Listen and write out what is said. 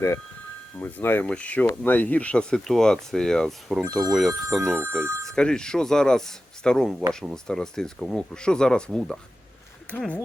Де ми знаємо, що найгірша ситуація з фронтовою обстановкою. Скажіть, що зараз в старому вашому старостинському округу, що зараз в Удах? Там в